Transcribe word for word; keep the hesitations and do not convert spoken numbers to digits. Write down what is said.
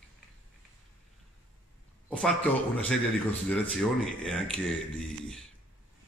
Ho fatto una serie di considerazioni e anche di